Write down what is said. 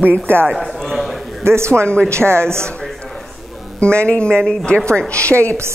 We've got this one which has many, many different shapes.